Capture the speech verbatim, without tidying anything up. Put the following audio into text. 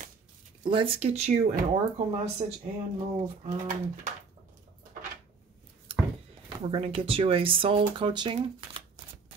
Let's get you an oracle message and move on. We're going to get you a soul coaching.